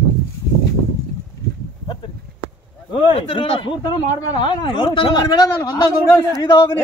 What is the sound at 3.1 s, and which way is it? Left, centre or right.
Speech, left.